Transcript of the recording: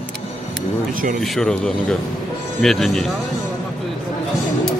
Еще раз. Еще раз, да, ну-ка. Медленнее.